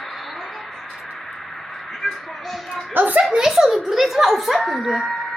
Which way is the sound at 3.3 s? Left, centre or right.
Centre.